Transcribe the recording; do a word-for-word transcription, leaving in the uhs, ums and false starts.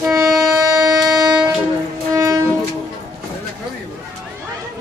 (no speech)